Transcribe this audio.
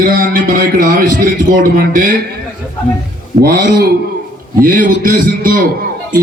విగ్రహాన్ని మనం ఇక్కడ ఆవిష్కరించుకోవడం అంటే వారు ఏ ఉద్దేశంతో.